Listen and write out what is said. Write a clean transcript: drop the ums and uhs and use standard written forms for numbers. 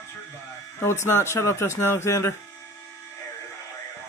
No, it's not. Shut up, Justin Alexander.